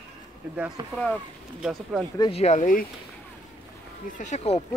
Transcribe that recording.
Deasupra întregii alei este așa ca o